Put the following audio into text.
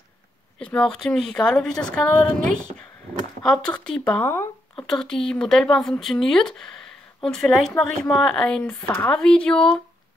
Ist mir auch ziemlich egal, ob ich das kann oder nicht. Hauptsache die Bahn, Hauptsache die Modellbahn funktioniert. Und vielleicht mache ich mal ein Fahrvideo.